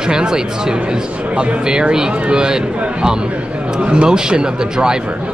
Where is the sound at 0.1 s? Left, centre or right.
Right.